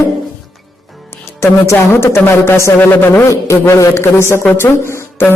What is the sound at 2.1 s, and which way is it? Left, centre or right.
A man's voice, left.